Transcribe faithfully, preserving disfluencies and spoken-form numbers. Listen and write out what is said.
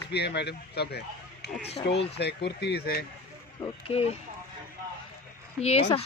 भी है मैडम, सब है। अच्छा। स्टोल्स है, कुर्तीज है। ओके, ये।